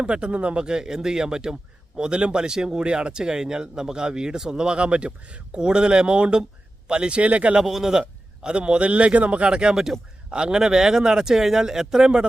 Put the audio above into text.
പെട്ടെന്ന് നമുക്ക് എന്ത് ചെയ്യാൻ പറ്റും? മുതലും പലിശയും കൂടി അടച്ചു കഴിഞ്ഞാൽ നമുക്ക് ആ വീട് സ്വന്തമാക്കാൻ പറ്റും. കൂടുതൽ എമൗണ്ടും പലിശയിലേക്കല്ല പോകുന്നത്, അത് മുതലിലേക്ക് നമുക്ക് അടയ്ക്കാൻ പറ്റും. അങ്ങനെ വേഗം അടച്ചു കഴിഞ്ഞാൽ എത്രയും പെട്ടെന്ന്.